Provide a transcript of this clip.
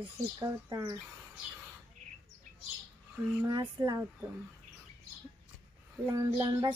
शिकवता, मांस लावतो, लांब लांब.